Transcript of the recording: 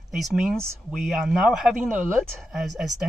This means we are now having the alert as